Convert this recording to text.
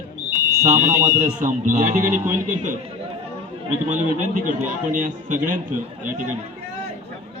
सामना मात्र संपला. या ठिकाणी कोईलकर सर, मी तुम्हाला विनंती करतो, आपण या सगळ्यांचं या ठिकाणी.